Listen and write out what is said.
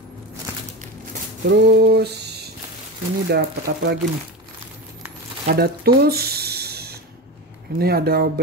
Terus ini dapat apa lagi nih? Ada tools. Ini ada.